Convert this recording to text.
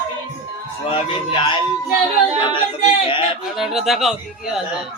Soybean, ডাল, বাঁধাকপি, ঘ্যাট। এটা দেখাও কি কি আছে।